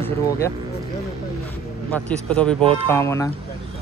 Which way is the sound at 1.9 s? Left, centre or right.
Centre.